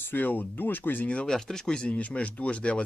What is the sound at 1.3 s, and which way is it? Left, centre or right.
Speech, centre.